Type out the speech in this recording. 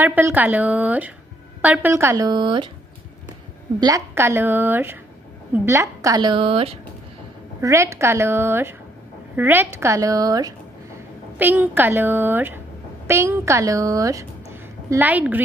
Purple color, purple color, black color, black color, red color, red color, pink color, pink color, light green.